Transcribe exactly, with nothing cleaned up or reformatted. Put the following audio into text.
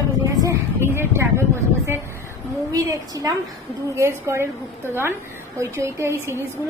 বেজে গেছে। এই যে ট্যাবে বসে বসে মুভি দেখছিলাম, দুর্গেশগড়ের গুপ্তধন, হইচইতে এই সিরিজগুলো।